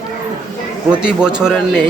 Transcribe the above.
প্রতি বছরের নেই।